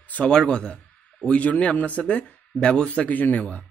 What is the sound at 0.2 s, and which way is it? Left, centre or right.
Speech, centre.